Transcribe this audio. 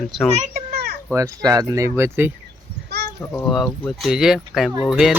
શું વરસાદ ને બધી. તો આવું બધું છે, કાંઈ બહુ છે.